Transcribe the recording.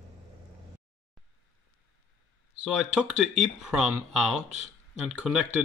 So I took the EEPROM out and connected